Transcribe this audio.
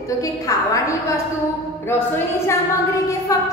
તો કે ખાવાની વસ્તુ, રસોઈની સામગ્રી કે ફક્ત